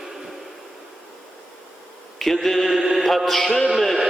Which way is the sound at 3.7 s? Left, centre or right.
Centre.